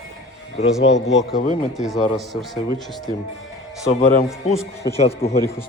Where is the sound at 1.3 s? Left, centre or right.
Left.